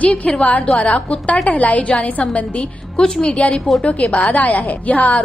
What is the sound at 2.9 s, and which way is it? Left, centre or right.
Speech, left.